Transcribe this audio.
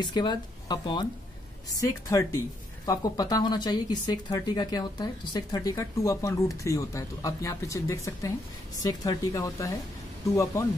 इसके बाद upon sec 30, तो आपको पता होना चाहिए कि सेक 30 का क्या होता है, तो सेक 30 का 2/√3 होता है। तो आप यहाँ पे देख सकते हैं सेक 30 का होता है 2।